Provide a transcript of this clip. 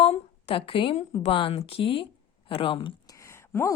Таким банкіром.